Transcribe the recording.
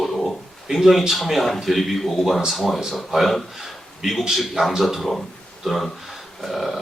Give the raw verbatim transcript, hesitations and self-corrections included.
굉장히 첨예한 대립이 오고 가는 상황에서 과연 미국식 양자 토론 또는